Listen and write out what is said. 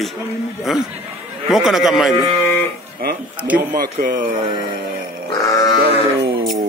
Ah, moo kan ak Maay Ibra? Ah, moom ak doomu.